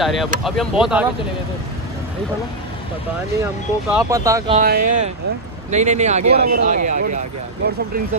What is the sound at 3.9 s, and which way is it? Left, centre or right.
Speech, centre.